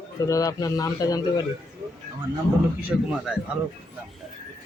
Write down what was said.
তো দাদা, আপনার নামটা জানতে পারি? আমার নাম হলো কিশোর কুমার রায়। ভালো নামটা।